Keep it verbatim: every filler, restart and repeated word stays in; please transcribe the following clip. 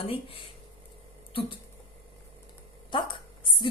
Тут так.